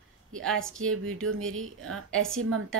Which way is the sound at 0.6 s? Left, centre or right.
Right.